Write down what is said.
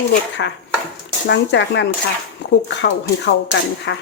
รสค่ะ หลังจากนั้นค่ะคลุกเข้าให้เข้ากันค่ะ